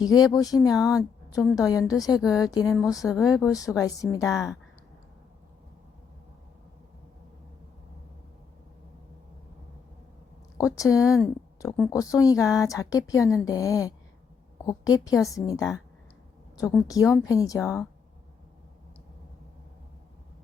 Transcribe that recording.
비교해 보시면 좀 더 연두색을 띠는 모습을 볼 수가 있습니다. 꽃은 조금 꽃송이가 작게 피었는데 곱게 피었습니다. 조금 귀여운 편이죠.